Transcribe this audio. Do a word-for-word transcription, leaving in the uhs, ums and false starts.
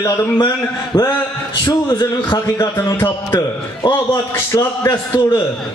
Ben ve şu o'zining haqiqatini topdi. Obod qishloq dasturi.